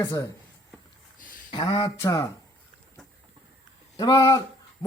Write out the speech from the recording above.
আছে। আচ্ছা, এবার।